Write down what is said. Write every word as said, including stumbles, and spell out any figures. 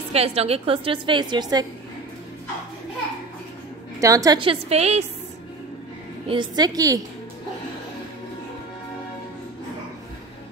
Guys, don't get close to his face. You're sick. Don't touch his face. He's sicky.